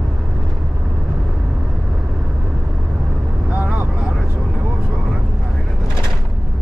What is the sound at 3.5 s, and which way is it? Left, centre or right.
Vehicle, centre.